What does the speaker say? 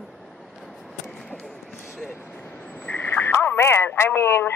Oh man, I mean,